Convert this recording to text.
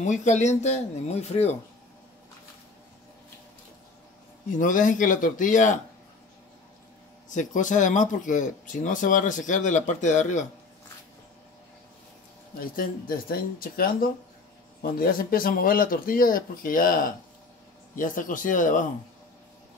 Muy caliente ni muy frío. Y no dejen que la tortilla se cosa de más, porque si no se va a resecar de la parte de arriba. Ahí estén checando. Cuando ya se empieza a mover la tortilla es porque ya está cocida de abajo.